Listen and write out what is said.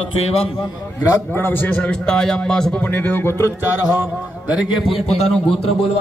એવં ગ્રહ ગણ વિશેષણ વિષ્ટાયામ શુભ પુણ્ય ગોત્રોચ્ચાર. દરેકે પોતપોતાનું ગોત્ર બોલવા.